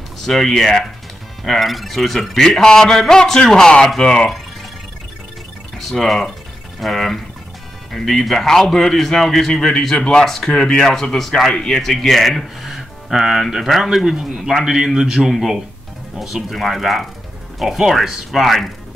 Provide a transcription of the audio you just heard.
So yeah. So it's a bit harder, not too hard though. So, indeed the Halberd is now getting ready to blast Kirby out of the sky yet again. And apparently we've landed in the jungle, or something like that. Or forest, fine.